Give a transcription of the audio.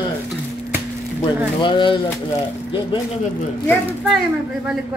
Bueno, no va a dar la ya, venga, pues. Ya, pues, págueme, pues, vale.